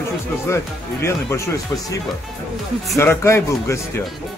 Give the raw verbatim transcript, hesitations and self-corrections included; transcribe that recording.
Хочу сказать Елене большое спасибо. Таракай был в гостях.